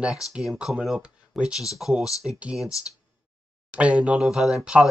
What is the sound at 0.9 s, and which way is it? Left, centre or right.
Speech, centre.